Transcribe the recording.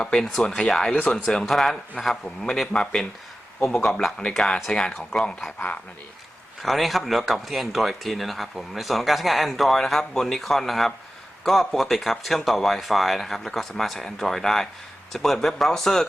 เป็นส่วนขยายหรือส่วนเสริมเท่านั้นนะครับผมไม่ได้มาเป็นองค์ประกอบหลักในการใช้งานของกล้องถ่ายภาพนั่นเอง คราวนี้ครับเดี๋ยวเรากลับมาที่ Android อีกทีนึงนะครับผมในส่วนของการใช้งาน Android นะครับบน Nikon นะครับ ก็ปกติครับเชื่อมต่อ Wi-Fi นะครับแล้วก็สามารถใช้ Android ได้ จะเปิดเว็บเบราว์เซอร์